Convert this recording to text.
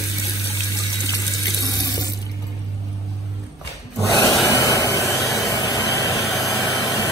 (no speech)